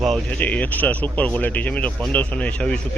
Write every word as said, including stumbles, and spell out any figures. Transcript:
ભાવ છે તે extra super quality છે મિત્રો, પંદરસો ને છવ્વીસ રૂપિયા.